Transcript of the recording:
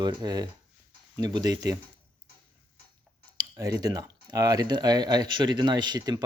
Не буде йти рідина. А якщо рідина ще тим